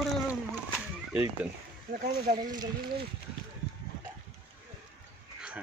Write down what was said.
এদিক দেন।